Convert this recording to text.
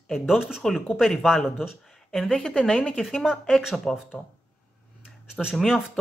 Εντός του σχολικού περιβάλλοντος, ενδέχεται να είναι και θύμα έξω από αυτό. Στο σημείο αυτό,